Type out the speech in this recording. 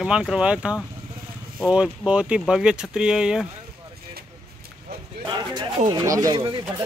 निर्माण करवाया था और बहुत ही भव्य छतरी है ये।